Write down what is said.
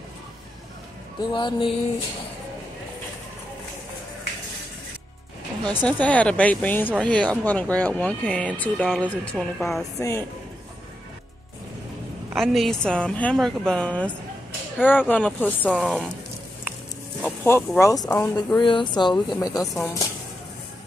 Do I need? Okay, since I had a baked beans right here, I'm going to grab one can, $2.25. I need some hamburger buns. Here I'm going to put a pork roast on the grill so we can make us some.